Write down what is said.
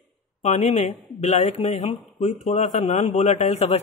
पानी में विलायक में हम कोई थोड़ा सा non volatile.